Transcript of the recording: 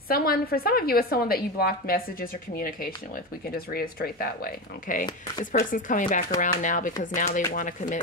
Someone, for some of you, is someone that you blocked messages or communication with. We can just read it straight that way, okay? This person's coming back around now because now they want to commit.